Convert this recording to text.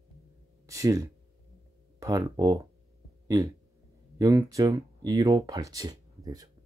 7, 8, 5, 1, 0.1587 되죠.